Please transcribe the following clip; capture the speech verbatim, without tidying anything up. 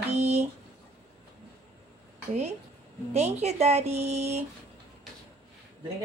Daddy. Okay. Thank you, Daddy. Drink.